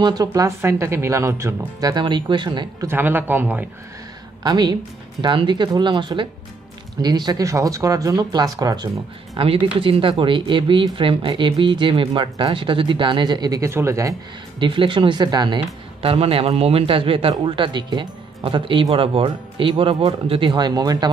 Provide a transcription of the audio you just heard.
শুধুমাত্র প্লাস সাইনটাকে মেলানোর জন্য, যাতে আমার ইকুয়েশনে একটু ঝামেলা কম হয়। আমি ডান দিকে ধরলাম আসলে জিনিসটাকে সহজ করার জন্য, প্লাস করার জন্য। আমি যদি একটু চিন্তা করি, AB frame, AB যে মেম্বারটা সেটা যদি ডানে এদিকে চলে যায়, ডিফ্লেকশন হয়েছে ডানে, তার মানে আমার মোমেন্ট আসবে তার উল্টা দিকে, অর্থাৎ এই বরাবর। এই বরাবর যদি হয় মোমেন্ট।